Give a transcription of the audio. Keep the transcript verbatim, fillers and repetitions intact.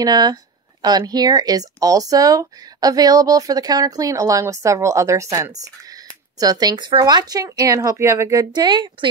On here is also available for the counter clean, along with several other scents. So thanks for watching and hope you have a good day. Please.